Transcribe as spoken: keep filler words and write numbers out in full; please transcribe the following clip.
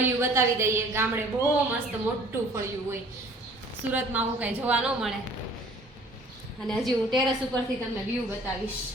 ફળિયું બતાવી દઈએ. ગામડે બહુ મસ્ત મોટું ફળિયું હોય, સુરતમાં આવું કાંઈ જોવા ન મળે. અને હજી હું ટેરેસ ઉપરથી તમને વ્યૂ બતાવીશ.